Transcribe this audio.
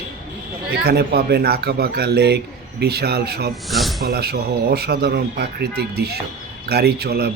এখানে পাবেন আঁকাবাঁকা লেক, বিশাল সব গাছপালা সহ অসাধারণ প্রাকৃতিক দৃশ্য। গাড়ি চলা।